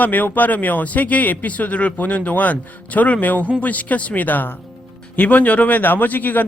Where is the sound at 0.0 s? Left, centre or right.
Left.